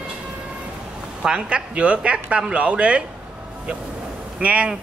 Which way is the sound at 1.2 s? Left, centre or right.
Centre.